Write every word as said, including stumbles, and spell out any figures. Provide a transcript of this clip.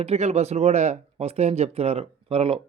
Electrical బస్సులు కూడా వస్తాయని చెప్తున్నారు త్వరలో.